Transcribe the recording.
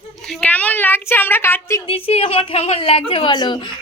কেমন লাগছে? আমরা কার্তিক দিছি, আমার কেমন লাগছে বলো?